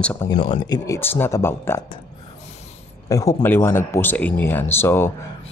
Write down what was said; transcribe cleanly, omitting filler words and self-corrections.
Sa Panginoon. It's not about that. I hope maliwanag po sa inyo yan. So,